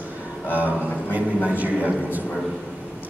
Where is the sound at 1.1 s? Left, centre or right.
Right.